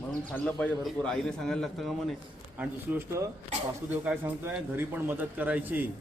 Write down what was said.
म्हणून खाल्लं पाहिजे भरपूर. आईने सांगायला लागतं का म्हणे. आणि दुसरी गोष्ट, वासुदेव काय सांगतोय, घरी पण मदत करायची.